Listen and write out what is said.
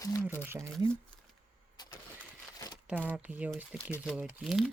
Рожеві. Так, є ось такі золоті.